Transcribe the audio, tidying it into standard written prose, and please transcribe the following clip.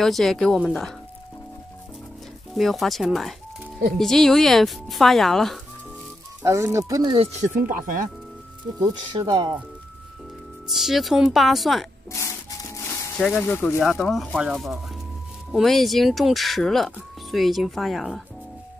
表姐给我们的，没有花钱买，已经有点发芽了。啊，我本来七葱八蒜，都够吃的。七葱八蒜，现在就够的啊，当然发芽吧。我们已经种迟了，所以已经发芽了。